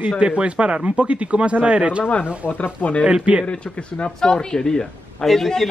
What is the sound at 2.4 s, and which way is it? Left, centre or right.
Speech, left.